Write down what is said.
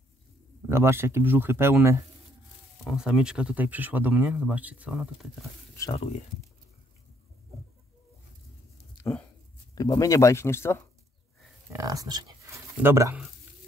Zobaczcie, jakie brzuchy pełne. O, samiczka tutaj przyszła do mnie. Zobaczcie, co ona tutaj teraz czaruje. Chyba mnie nie bajśniesz, co? Jasne, że nie. Dobra.